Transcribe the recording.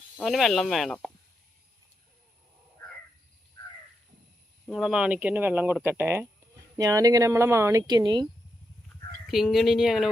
അവന് വെള്ളം വേണം. നമ്മളെ മാണിക്കന് വെള്ളം കൊടുക്കട്ടെ. ഞാനിങ്ങനെ നമ്മളെ മാണിക്കനി കിങ്ങിണിനി അങ്ങനെ.